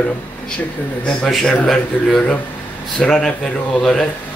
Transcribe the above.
Teşekkür ederiz. Ve başarılar diliyorum. Sıra neferi olarak.